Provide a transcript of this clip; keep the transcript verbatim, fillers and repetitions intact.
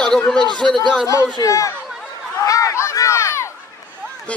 Shotgun formation, send a guy in motion.